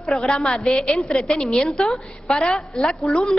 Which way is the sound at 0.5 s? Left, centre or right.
Centre.